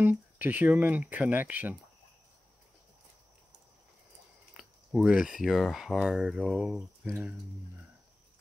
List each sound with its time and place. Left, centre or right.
0.0 s speech: right
4.6 s speech: centre